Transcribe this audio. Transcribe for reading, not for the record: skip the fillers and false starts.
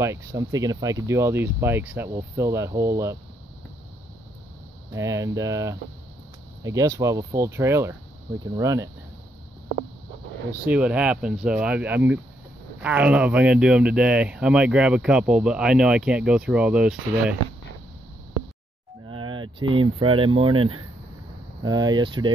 Bikes. I'm thinking if I could do all these bikes, that will fill that hole up. And I guess we'll have a full trailer. We can run it. We'll see what happens though. I don't know if I'm gonna do them today. I might grab a couple, but I know I can't go through all those today. All right, team, Friday morning. Yesterday.